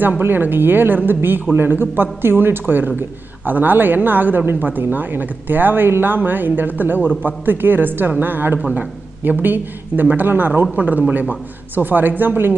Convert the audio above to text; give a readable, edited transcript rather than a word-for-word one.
Example எனக்கு ஏலேருந்து பிக்குள்ளே எனக்கு 10 unit square இருக்குது. அதனால் என்ன ஆகுது அப்படின்னு பார்த்தீங்கன்னா எனக்கு தேவையில்லாமல் இந்த இடத்துல ஒரு 10K ரெசிஸ்டரை நான் ஆட் பண்ணுறேன். எப்படி? இந்த மெட்டலை நான் ரவுட் பண்ணுறது மூலயமா. So for example இங்கே